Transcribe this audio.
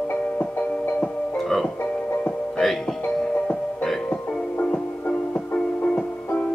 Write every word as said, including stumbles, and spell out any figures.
Oh. Hey. Hey.